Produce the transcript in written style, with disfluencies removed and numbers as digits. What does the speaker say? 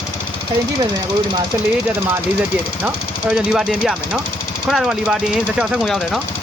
ထိုင်ကြည့်မယ်ဆိုရင်ကိုတို့ဒီမှာ14.41တဲ့နော်။အဲ့တော့ကျွန်တော်လီဘာတင်ပြမယ်နော်။ခုနကတော့လီဘာတင်16 19ရောက်တယ်နော်။